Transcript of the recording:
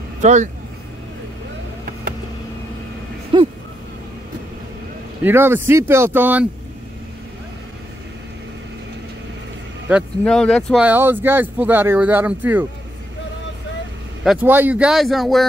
Sergeant. You don't have a seatbelt on. That's why all those guys pulled out here without them too. That's why you guys aren't wearing.